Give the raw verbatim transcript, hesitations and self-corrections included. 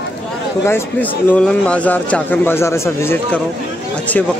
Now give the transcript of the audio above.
तो guys, please Lonand बाज़ार, चाकन बाज़ार ऐसा विजिट करो, अच्छे।